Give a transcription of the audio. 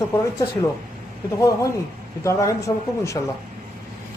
করার ইচ্ছা ছিল, কিন্তু হয়নি, কিন্তু আমরা আগামী বছর করবো ইনশাল্লাহ।